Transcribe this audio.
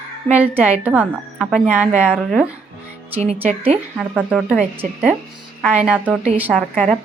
മെൽറ്റായിട്ട് വന്നു. അപ്പം ഞാൻ വേറൊരു ചീനിച്ചട്ടി അടുപ്പത്തോട്ട് വെച്ചിട്ട് അതിനകത്തോട്ട് ഈ ശർക്കര